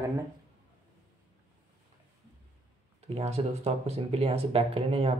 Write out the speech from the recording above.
करना है। तो यहाँ से दोस्तों आपको सिंपली यहाँ से बैक कर लेना है। यहाँ।